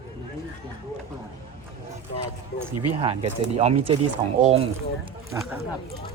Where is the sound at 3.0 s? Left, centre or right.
Centre.